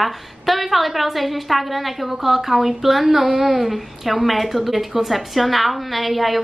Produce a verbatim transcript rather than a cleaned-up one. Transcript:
Também falei pra vocês no Instagram, né, que eu vou colocar um Implanon, que é um método anticoncepcional, né, e aí eu